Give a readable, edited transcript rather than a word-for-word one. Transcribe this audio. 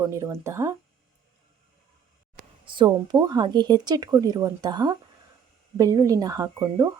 ಕೊಂಡಿರುವಂತಹ ಸೋಂಪು ಹಾಗೆ ಹೆಚ್ಚಿಟ್ಕೊಂಡಿರುವಂತಹ ಬೆಳ್ಳುಳ್ಳಿನ ಹಾಕ್ಕೊಂಡು.